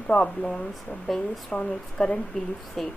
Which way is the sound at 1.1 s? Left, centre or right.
Centre.